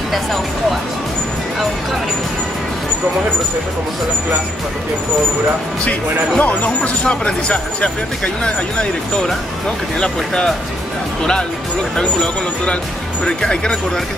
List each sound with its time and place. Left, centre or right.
0.1 s speech: centre
5.9 s speech: left
12.0 s speech: centre